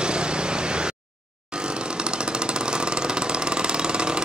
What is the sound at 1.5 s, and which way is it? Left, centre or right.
Chainsaw, right.